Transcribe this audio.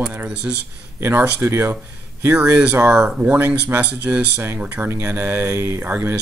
Enter. This is in RStudio. Here is our warnings messages saying returning NA, argument is